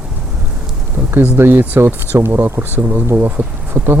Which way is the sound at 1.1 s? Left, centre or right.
Right.